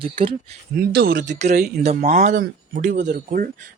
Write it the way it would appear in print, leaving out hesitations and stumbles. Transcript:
திக்ர். இந்த ஒரு திக்ரை இந்த மாதம் முடிவதற்குள்.